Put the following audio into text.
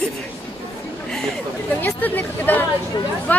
Но мне стыдно, когда